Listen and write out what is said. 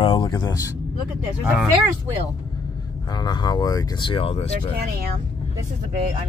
Oh, look at this. Look at this. There's a Ferris wheel. I don't know how well you can see all this. There's Can-Am. This is the big, I